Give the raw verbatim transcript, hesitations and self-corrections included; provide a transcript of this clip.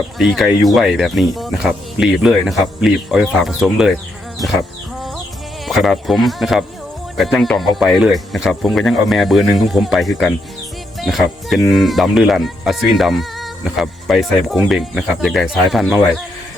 ตีไก่อยู่ไว้แบบนี้นะครับรีบเลยนะครับรีบเอาไปฝากผสมเลยนะครับ ขนาดผมนะครับก็ยังต้องเอาไปเลยนะครับ ผมก็ยังเอาแม่เบอร์หนึ่งของผมไปคือกัน นะครับ เป็นดำลือลั่นอัศวินดำนะครับ ไปใส่คงเบ่งนะครับอยากได้สายพันธุ์มาไว้